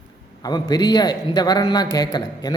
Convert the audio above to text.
அவன் பெரிய இந்த வரன்லாம் கேட்கல.